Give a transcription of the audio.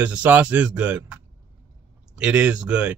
The sauce is good. It is good.